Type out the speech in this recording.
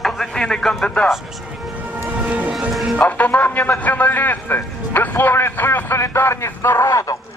Опозиційний кандидат. Автономні націоналісти висловлюють свою солідарність з народом.